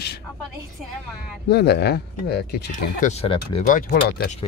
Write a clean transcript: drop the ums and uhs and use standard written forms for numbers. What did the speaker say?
Apa, léci, nem már. De, kicsikén közszereplő vagy. Hol a testvér?